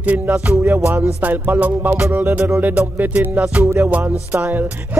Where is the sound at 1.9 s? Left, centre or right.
Right.